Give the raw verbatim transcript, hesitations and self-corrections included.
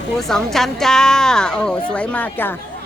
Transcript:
ภูสองชั้นจ้า โอ้สวยมากจ้า